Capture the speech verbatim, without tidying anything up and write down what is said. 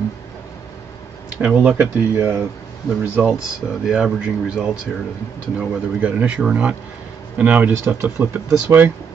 And we'll look at the, uh, the results, uh, the averaging results here to, to know whether we got an issue or not. And now we just have to flip it this way.